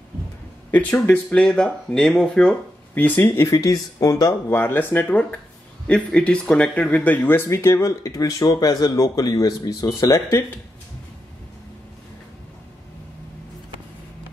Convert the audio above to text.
It should display the name of your PC if it is on the wireless network. If it is connected with the USB cable, it will show up as a local USB. So select it.